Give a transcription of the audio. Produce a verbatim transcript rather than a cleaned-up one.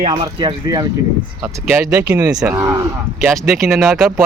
আমার ক্যাশ দিয়ে আমি কিনে নিয়েছি। আচ্ছা, ক্যাশ দিয়ে কিনে নিয়েছেন। ক্যাশ দিয়ে কিনে নেওয়ার পর।